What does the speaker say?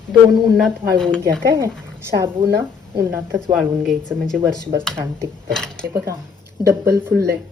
दोन उन्हात वाळवून घ्या. काय शाबू ना उन्हातच वाळवून घ्यायचं, म्हणजे वर्षभर छान टिकतं. हे बघा, डब्बल फुललंय.